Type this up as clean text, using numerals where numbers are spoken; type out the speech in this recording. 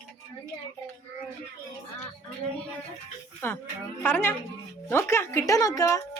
ആ, പറഞ്ഞോ, നോക്കുക, കിട്ടോ നോക്കുക.